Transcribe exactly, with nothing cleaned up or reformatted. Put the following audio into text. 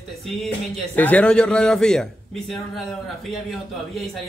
Sí, me enyesaron. ¿Te hicieron yo radiografía? Me hicieron radiografía, viejo, todavía y salí.